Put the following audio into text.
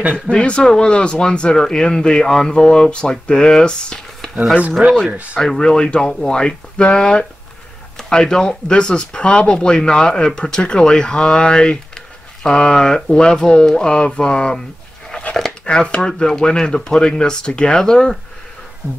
These are one of those ones that are in the envelopes like this. I really don't like that. I don't. This is probably not a particularly high level of effort that went into putting this together.